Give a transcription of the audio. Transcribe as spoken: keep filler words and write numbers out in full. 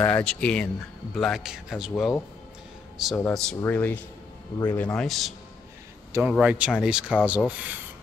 Badge in black as well. So that's really, really nice. Don't write Chinese cars off.